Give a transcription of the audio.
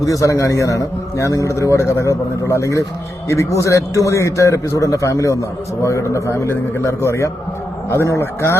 പുതിയ സ്ഥലം കാണിക്കാനാണ്. ഞാൻ നിങ്ങളുടെ ഒരുപാട് കഥകൾ പറഞ്ഞിട്ടുള്ള, അല്ലെങ്കിൽ ഈ ബിഗ് ബോസിൽ ഏറ്റവും അധികം ഹിറ്റായ ഒരു എപ്പിസോഡ് എന്റെ ഫാമിലി ഒന്നാണ്. സ്വാഭാവികമായിട്ട് എന്റെ ഫാമിലി നിങ്ങൾക്ക് എല്ലാവർക്കും അറിയാം. അതിനുള്ള